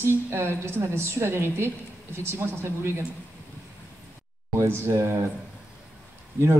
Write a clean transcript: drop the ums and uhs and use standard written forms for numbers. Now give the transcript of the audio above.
Si Justin avait su la vérité, effectivement, il s'en serait voulu également. Was